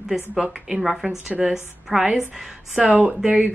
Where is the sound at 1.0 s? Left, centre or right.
Right.